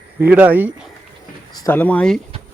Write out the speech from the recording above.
വീടായി, സ്ഥലമായി.